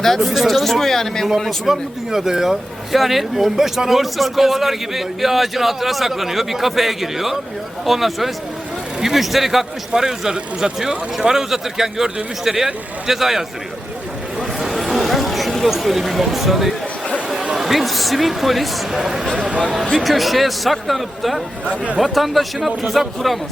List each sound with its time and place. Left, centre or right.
0.0 s speech: centre
1.6 s a man's voice: centre
14.3 s a sound: centre
17.5 s speech: centre
19.5 s speech: right
20.0 s speech: centre